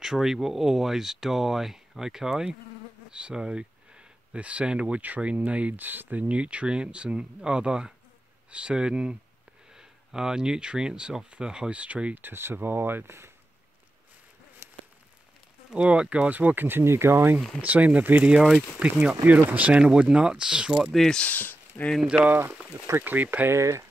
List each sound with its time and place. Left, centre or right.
0.0 s speech: centre; by 5.8 s right
5.8 s speech: right
12.2 s speech: right
14.6 s rain on surface: right
15.7 s speech: right
17.6 s speech: right
19.2 s speech: right
19.7 s speech: centre
20.9 s speech: centre
21.2 s speech: left
22.3 s speech: right
23.5 s speech: right